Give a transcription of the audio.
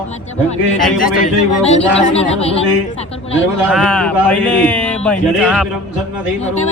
गंगे चैव चैव गोदावरी सरस्वती नर्मदा हा, पहिले बहिणीचा हा. जलेश्वरं सन्नधि.